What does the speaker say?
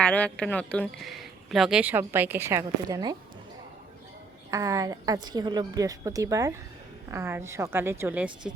আরও একটা নতুন ব্লগে সবাইকে স্বাগত জানাই। আর আজকে হলো বৃহস্পতিবার, আর সকালে চলে এসেছি।